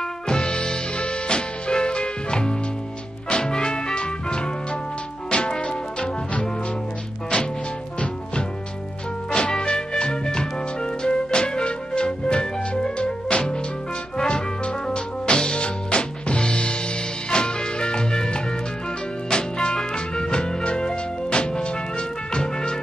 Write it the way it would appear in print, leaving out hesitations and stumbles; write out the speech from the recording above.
(no speech)